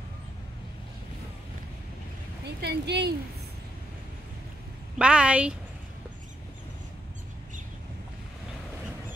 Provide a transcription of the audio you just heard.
Nathan James. Bye!